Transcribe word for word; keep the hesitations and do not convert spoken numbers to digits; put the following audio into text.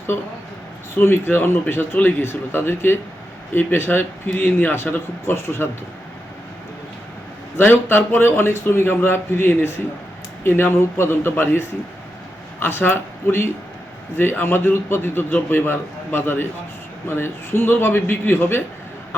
তো শ্রমিকরা অন্য পেশা চলে গিয়েছিল, তাদেরকে এই পেশায় ফিরিয়ে নিয়ে আসাটা খুব কষ্টসাধ্য। যাই হোক, তারপরে অনেক শ্রমিক আমরা ফিরিয়ে এনেছি, এনে আমরা উৎপাদনটা বাড়িয়েছি। আশা করি যে আমাদের উৎপাদিত দ্রব্য এবার বাজারে মানে সুন্দরভাবে বিক্রি হবে।